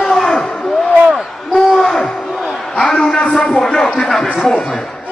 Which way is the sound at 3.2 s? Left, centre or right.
Centre.